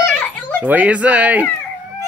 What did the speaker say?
What do you say?